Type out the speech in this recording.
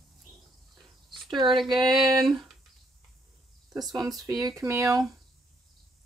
Stir it again. This one's for you, Camille.